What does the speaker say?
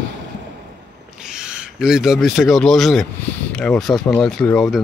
Ili da biste ga odložili. Evo sad smo naletili ovde.